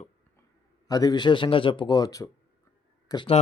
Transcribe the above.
అది విశేషంగా చెప్పుకోవచ్చు. కృష్ణా.